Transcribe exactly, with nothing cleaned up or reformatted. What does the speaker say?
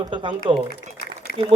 गोष्ट सांगतो की.